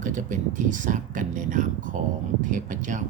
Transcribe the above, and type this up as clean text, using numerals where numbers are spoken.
ก็จะเป็นที่ทราบกันในนามของเทพเจ้า